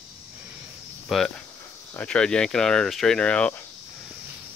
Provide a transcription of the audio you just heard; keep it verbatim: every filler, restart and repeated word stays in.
But I tried yanking on her to straighten her out.